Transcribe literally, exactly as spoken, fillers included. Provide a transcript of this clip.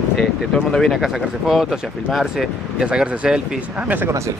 Este, todo el mundo viene acá a sacarse fotos y a filmarse y a sacarse selfies. Ah, me saco una selfie.